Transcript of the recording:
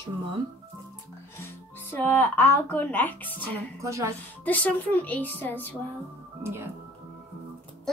From Mum. So I'll go next. Come on, close your eyes. There's some from Easter as well. Yeah.